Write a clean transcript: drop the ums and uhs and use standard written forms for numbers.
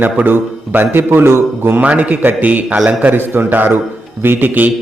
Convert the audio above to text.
బంతిపూలు గుమ్మానికి కట్టి అలంకరిస్తుంటారు. వీటికి